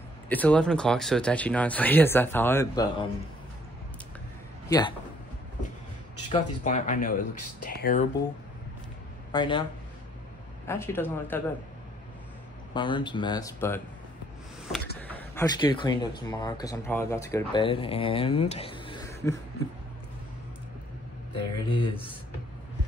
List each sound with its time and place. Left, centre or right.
0.3 s speech: centre
4.6 s a man's voice: centre
6.2 s speech: centre
9.3 s speech: centre
10.7 s speech: centre
12.7 s speech: centre
15.0 s speech: centre
21.3 s speech: centre